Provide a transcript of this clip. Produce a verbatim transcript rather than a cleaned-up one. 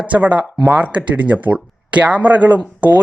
കച്ചവട മാർക്കറ്റ് ഇടിഞ്ഞപ്പോൾ ക്യാമറകളും.